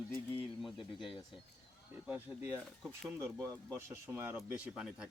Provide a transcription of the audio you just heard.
দিঘির মধ্যে ঢুকে গেছে। এই পাশে দিয়ে খুব সুন্দর, বর্ষার সময় আরো বেশি পানি থাকে।